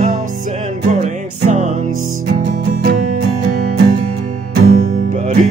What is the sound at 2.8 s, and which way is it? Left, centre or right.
Music, right.